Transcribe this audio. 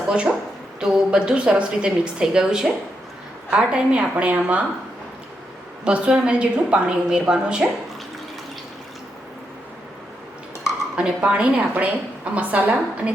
શકો છો તો બધું સરસ રીતે મિક્સ થઈ ગયું છે. આ ટાઈમે આપણે આમાં 200 ml જેટલું પાણી ઉમેરવાનું છે અને પાણીને આપણે આ મસાલા અને